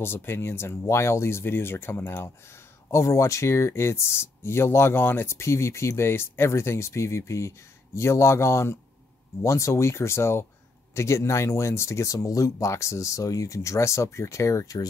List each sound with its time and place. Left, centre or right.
0.0 s speech: left